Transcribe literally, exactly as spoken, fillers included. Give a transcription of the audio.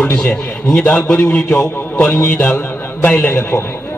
Politicien ñii daal bëriwuñu coow, kon ñii daal bàyyi leen leen foofu.